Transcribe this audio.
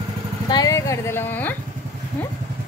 Bye bye କରିଦେଲ ମାମା।